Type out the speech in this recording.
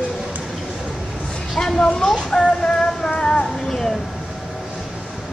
En dan nog een meneer.